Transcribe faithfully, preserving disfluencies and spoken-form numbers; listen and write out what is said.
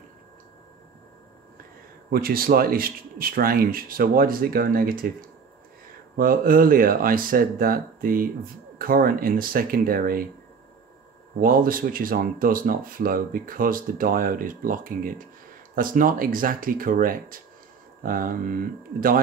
which is slightly st- strange. So why does it go negative? Well, earlier I said that the current in the secondary, while the switch is on, does not flow because the diode is blocking it. That's not exactly correct. Um, the diode